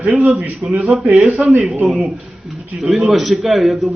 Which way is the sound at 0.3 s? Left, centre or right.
Right.